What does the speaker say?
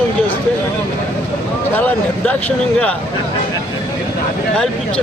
చేస్తే చాలా నిర్దాక్షిణ్యంగా కాల్పించిన.